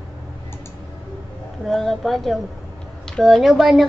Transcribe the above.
Jual apa aja? Jualnya banyak.